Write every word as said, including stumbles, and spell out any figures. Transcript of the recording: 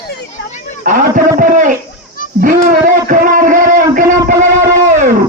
ఆ తదుపరి బి ఉదయ్ కుమార్ గారు, అంకనాంపల్లి వారు.